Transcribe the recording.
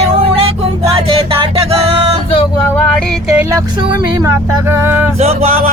उणे कुंकवाचे ताट ग. जोगवावाडी ते लक्ष्मी माता ग. जोगवा.